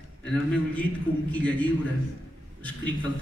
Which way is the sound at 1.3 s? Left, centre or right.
Centre.